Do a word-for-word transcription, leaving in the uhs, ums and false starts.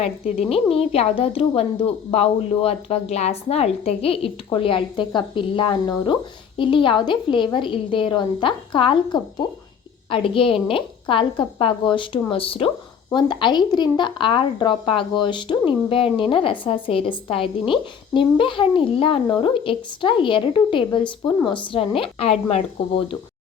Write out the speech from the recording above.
ಮಾಡ್ತಿದ್ದೀನಿ. ನೀವು ಯಾವುದಾದ್ರೂ ಒಂದು ಬೌಲು ಅಥವಾ ಗ್ಲಾಸ್ನ ಅಳತೆಗೆ ಇಟ್ಕೊಳ್ಳಿ, ಅಳತೆ ಕಪ್ ಇಲ್ಲ ಅನ್ನೋರು. ಇಲ್ಲಿ ಯಾವುದೇ ಫ್ಲೇವರ್ ಇಲ್ಲದೆ ಇರೋವಂಥ ಕಾಲು ಕಪ್ಪು ಅಡುಗೆ ಎಣ್ಣೆ, ಕಾಲು ಕಪ್ ಆಗುವಷ್ಟು ಮೊಸರು, ಒಂದು ಐದರಿಂದ ಆರು ಡ್ರಾಪ್ ಆಗುವಷ್ಟು ನಿಂಬೆಹಣ್ಣಿನ ರಸ ಸೇರಿಸ್ತಾ ಇದ್ದೀನಿ. ನಿಂಬೆಹಣ್ಣು ಇಲ್ಲ ಅನ್ನೋರು ಎಕ್ಸ್ಟ್ರಾ ಎರಡು ಟೇಬಲ್ ಸ್ಪೂನ್ ಮೊಸರನ್ನೇ ಆ್ಯಡ್ ಮಾಡ್ಕೋಬೋದು.